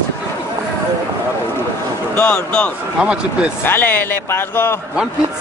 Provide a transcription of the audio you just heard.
Dos, dos. How much a piece? Vea, le pago. One piece?